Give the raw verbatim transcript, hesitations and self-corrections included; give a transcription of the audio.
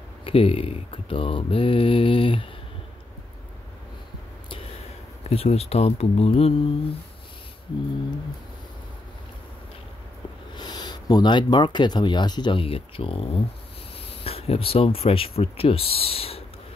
오케이. 그 다음에 계속해서 다음 부분은 음, 뭐 night market 하면 야시장이겠죠. Have some fresh fruit juice.